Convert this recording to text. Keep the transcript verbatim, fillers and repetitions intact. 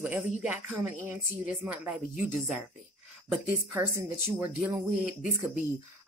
Whatever you got coming into you this month, baby, you deserve it. But this person that you were dealing with, this could be